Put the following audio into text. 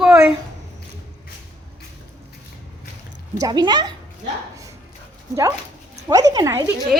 কই যাবি না? যাও ওইদিকে না, এদিকে।